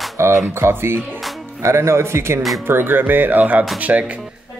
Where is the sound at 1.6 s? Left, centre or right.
Right.